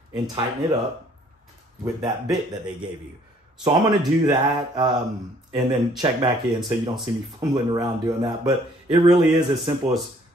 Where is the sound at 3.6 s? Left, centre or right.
Centre.